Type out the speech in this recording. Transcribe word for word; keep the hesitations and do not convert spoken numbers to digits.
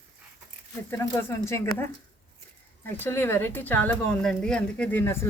విత్తనం కోసం ఉంచాం కదా. యాక్చువల్లీ వెరైటీ చాలా బాగుందండి, అందుకే దీన్ని అసలు.